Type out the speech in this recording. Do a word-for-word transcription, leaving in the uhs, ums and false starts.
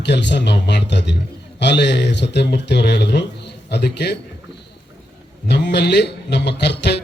ಕೆಲಸ ನಾವು ಮಾಡ್ತಾ ಇದ್ದೀವಿ. ಆಲೇ ಸತ್ಯಮೂರ್ತಿ ಅವರು ಹೇಳಿದ್ರು, ಅದಕ್ಕೆ ನಮ್ಮಲ್ಲಿ ನಮ್ಮ ಕರ್ತವ್ಯ.